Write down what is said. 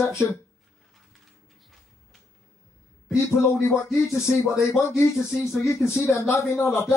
People only want you to see what they want you to see, so you can see them laughing all.